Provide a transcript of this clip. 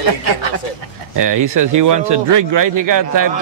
Yeah, he says he wants a drink, right? He got time.